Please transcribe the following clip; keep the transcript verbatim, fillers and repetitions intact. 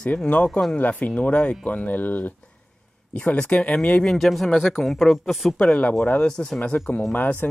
No con la finura y con el... Híjole, es que a mí Avian Jam se me hace como un producto súper elaborado. Este se me hace como más.